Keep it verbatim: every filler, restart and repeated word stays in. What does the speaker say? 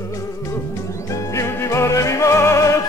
Mi última mi más.